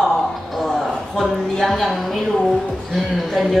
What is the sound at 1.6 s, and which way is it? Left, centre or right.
Speech, centre.